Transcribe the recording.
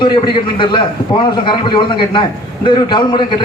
எப்படி கட்டணும்னு தெரியல. போன வருஷம் கரண்ட் பில் எவ்வளோ தான் கட்டினேன், இந்த ஒரு டபுள் மட்டும் கட்டுறேன்.